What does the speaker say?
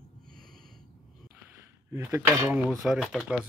En este caso vamos a usar esta clase.